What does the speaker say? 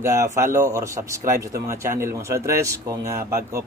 Follow or subscribe sa itong mga channel, mga swertres, kung bago.